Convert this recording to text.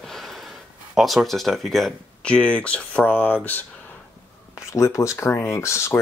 All sorts of stuff. You got jigs, frogs, lipless cranks, square